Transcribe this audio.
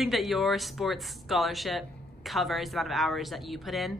Think that your sports scholarship covers the amount of hours that you put in?